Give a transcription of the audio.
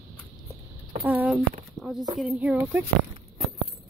I'll just get in here real quick.